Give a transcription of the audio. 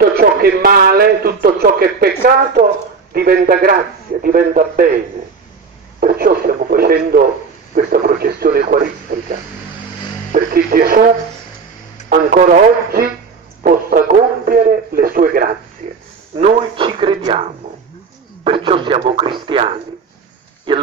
Tutto ciò che è male, tutto ciò che è peccato diventa grazia, diventa bene. Perciò stiamo facendo questa processione eucaristica, perché Gesù ancora oggi possa compiere le sue grazie. Noi ci crediamo, perciò siamo cristiani.